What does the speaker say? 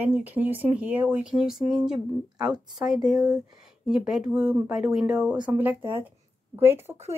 And you can use him here, or you can use him in your outside there, in your bedroom, by the window or something like that. Great for